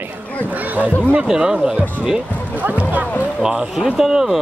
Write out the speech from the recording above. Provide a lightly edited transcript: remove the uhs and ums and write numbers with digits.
初めて何歳？忘れたなもう。